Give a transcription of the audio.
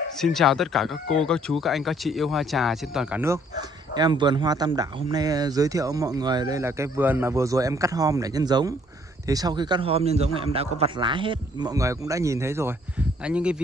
Xin chào tất cả các cô, các chú, các anh, các chị yêu hoa trà trên toàn cả nước. Em vườn hoa Tam Đảo hôm nay giới thiệu mọi người đây là cái vườn mà vừa rồi em cắt hom để nhân giống. Thì sau khi cắt hom nhân giống thì em đã có vặt lá hết, mọi người cũng đã nhìn thấy rồi. Những cái.